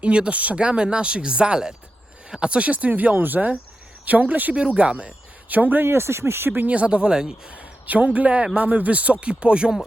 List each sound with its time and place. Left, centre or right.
0.0 s speech: right
4.5 s speech: right
5.5 s speech: right
5.8 s speech: right
6.7 s speech: right
7.5 s speech: right